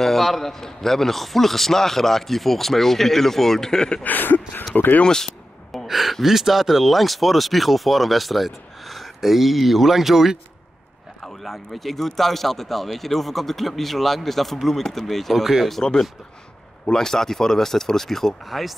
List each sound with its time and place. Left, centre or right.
0.0 s speech: centre
4.0 s a sound: left
4.7 s speech: left
5.0 s speech: centre
11.2 s speech: centre
15.8 s speech: centre